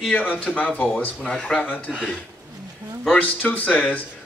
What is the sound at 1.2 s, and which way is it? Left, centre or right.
Speech, centre.